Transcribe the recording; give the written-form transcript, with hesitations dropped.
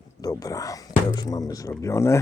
Dobra, to już mamy zrobione.